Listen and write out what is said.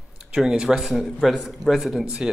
During his residency